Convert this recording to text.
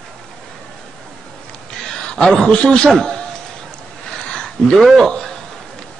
और खुसूसन जो।